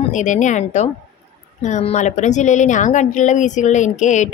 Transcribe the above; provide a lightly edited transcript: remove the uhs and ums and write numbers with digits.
ഇതുതന്നെയാണ് കേട്ടോ. മലപ്പുറം ജില്ലയിൽ ഞാൻ കണ്ടിട്ടുള്ള ബീച്ചുകളിൽ എനിക്ക് ഏറ്റവും